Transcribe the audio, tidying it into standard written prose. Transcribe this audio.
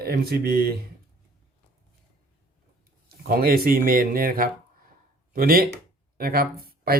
MCB ของ AC main เนี่ยนะครับ ตัวนี้นะครับไป